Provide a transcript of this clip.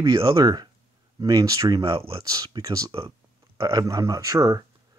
Other mainstream outlets, because I'm not sure.